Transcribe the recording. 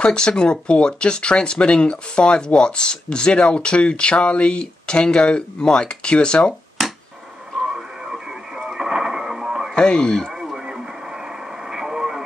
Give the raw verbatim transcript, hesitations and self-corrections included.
Quick signal report, just transmitting five watts, Z L two Charlie Tango Mike, Q S L. Hey.